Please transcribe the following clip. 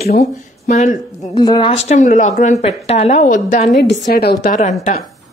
మన రాష్ట్రంలో లాక్డౌన్ పెట్టాలా వద్దా అని డిసైడ్ అవుతారంట.